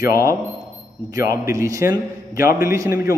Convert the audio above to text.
Job deletion. Job deletion में जो